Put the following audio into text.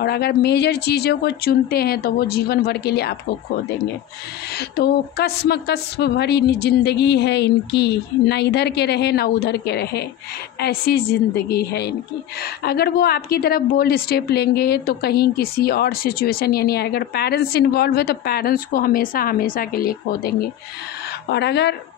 और अगर मेजर चीज़ों को चुनते हैं तो वो जीवन भर के लिए आपको खो देंगे। तो कसम कसम भरी ज़िंदगी है इनकी, ना इधर के रहे ना उधर के रहे, ऐसी ज़िंदगी है इनकी। अगर वो आपकी तरफ बोल्ड स्टेप लेंगे तो कहीं किसी और सिचुएशन, यानी अगर पेरेंट्स इन्वॉल्व है तो पेरेंट्स को हमेशा हमेशा के लिए खो देंगे। और अगर